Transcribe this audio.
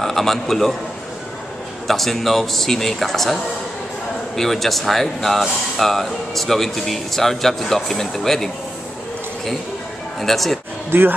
Amanpulo doesn't know sino yung kakasal. We were just hired. It's going to be, it's our job to document the wedding. Okay? And that's it. Do you